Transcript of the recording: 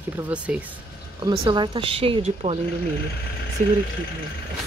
Aqui pra vocês. O meu celular tá cheio de pólen do milho. Segura aqui, né?